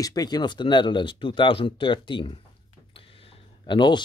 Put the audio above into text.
Pigeon of the Netherlands, 2013. And also